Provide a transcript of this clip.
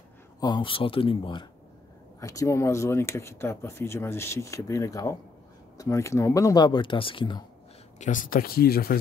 Ó, o sol tá indo embora. Aqui uma amazônica que tá Paphidia Majestic, que é bem legal. Tomara que não, mas não vai abortar essa aqui não. Que essa tá aqui já faz